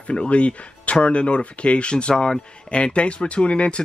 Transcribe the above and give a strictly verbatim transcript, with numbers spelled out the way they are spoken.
Definitely turn the notifications on. And thanks for tuning in to